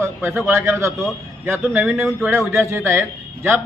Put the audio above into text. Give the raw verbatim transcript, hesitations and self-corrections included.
पैसा गोळा केला जातो. यातून नवीन नवीन टोळ्या उदयास येत आहेत. ज्या.